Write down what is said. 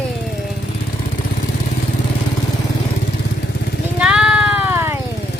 นี่ไง